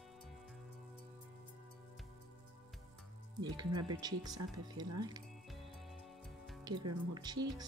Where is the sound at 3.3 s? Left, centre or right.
Centre.